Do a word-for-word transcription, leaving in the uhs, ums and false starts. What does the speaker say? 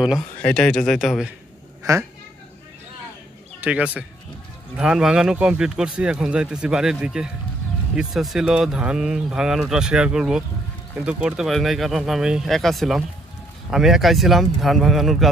না, হেঁটে হেঁটে যাইতে হবে। হ্যাঁ ঠিক আছে, ধান ভাঙানো কমপ্লিট করছি, এখন যাইতেছি বাড়ির দিকে। ইচ্ছা ছিল ধান ভাঙানোটা শেয়ার করব, কিন্তু করতে পারি নাই, কারণ আমি একা ছিলাম, আমি একাই ছিলাম ধান ভাঙানোর কাজ।